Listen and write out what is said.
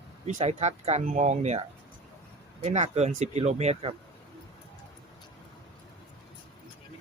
วิสัยทัศน์การมองเนี่ย ไม่น่าเกิน 10 กิโลเมตรครับ